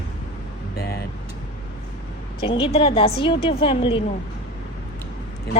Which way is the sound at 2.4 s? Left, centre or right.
Centre.